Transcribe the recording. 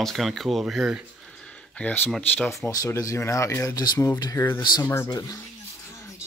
It's kind of cool over here. I got so much stuff, most of it isn't even out yet. Just moved here this summer, but.